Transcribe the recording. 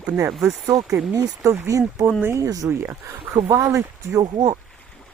Високе місто він понижує, хвалить його.